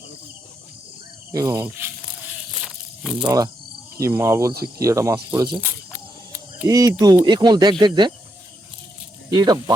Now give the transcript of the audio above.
এ কমল, দাঁড়া, কি মা বলছে কি একটা মাছ পড়েছে। এই তো এ কমল, দেখ দেখ দেখ, এটা।